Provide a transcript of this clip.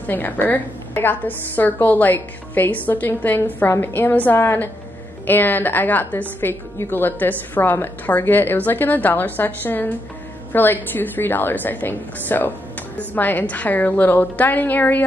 Thing ever. I got this circle like face looking thing from Amazon, and I got this fake eucalyptus from Target. It was like in the dollar section for like $2-3 I think. So this is my entire little dining area.